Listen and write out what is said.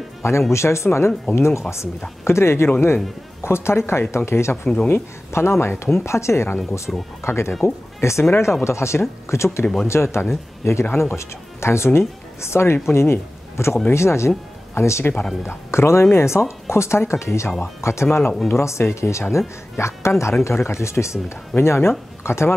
마냥 무시할 수만은 없는 것 같습니다. 그들의 얘기로는 코스타리카에 있던 게이샤 품종이 파나마의 돈파지에라는 곳으로 가게 되고 에스메랄다보다 사실은 그쪽들이 먼저였다는 얘기를 하는 것이죠. 단순히 썰일 뿐이니 무조건 맹신하진 않으시길 바랍니다. 그런 의미에서 코스타리카 게이샤와 과테말라 온두라스의 게이샤는 약간 다른 결을 가질 수도 있습니다. 왜냐하면 과테말라